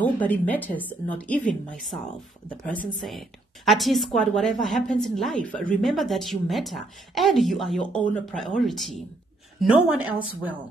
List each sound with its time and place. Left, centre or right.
0.0 s a woman's voice: centre
3.0 s a woman's voice: centre